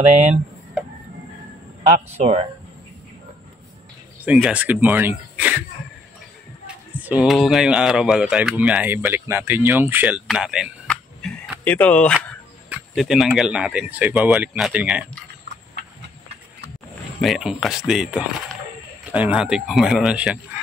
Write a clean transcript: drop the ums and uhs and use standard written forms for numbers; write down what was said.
Rin Axor. So guys, good morning. So ngayong araw bago tayo bumiyahe, balik natin yung shield natin. Ito, tinanggal natin. So ibabalik natin ngayon. May angkas dito. Ayun natin kung meron na siyang.